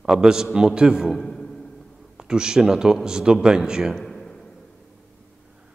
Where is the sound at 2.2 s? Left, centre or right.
Centre.